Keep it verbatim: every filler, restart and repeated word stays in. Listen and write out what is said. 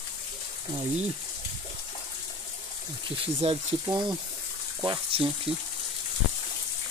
Aí, aqui fizeram tipo um quartinho aqui.